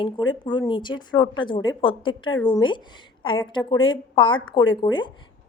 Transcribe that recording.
করে পুরো নিচের ফ্লোরটা ধরে প্রত্যেকটা রুমে এক একটা করে পার্ট করে করে।